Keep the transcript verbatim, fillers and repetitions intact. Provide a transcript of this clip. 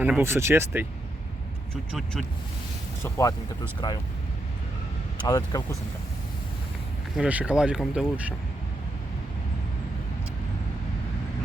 Не був сочистий. Чуть-чуть-чуть сухватеньке тут з краю. Але таке вкусненьке. Може, шоколадиком де лучше.